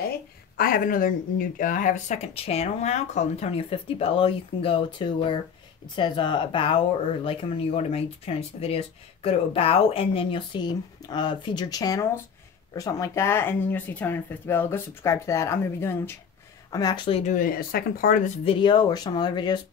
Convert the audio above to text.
I have another new, I have a second channel now called Antonio 50 Bello. You can go to where it says about, or like when you go to my YouTube channel, you see the videos, go to about, and then you'll see featured channels or something like that, and then you'll see Antonio 50 Bello. Go subscribe to that. I'm actually doing a second part of this video or some other videos.